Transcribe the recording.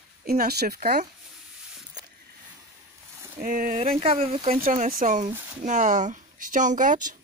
I naszywka. Rękawy wykończone są na ściągacz.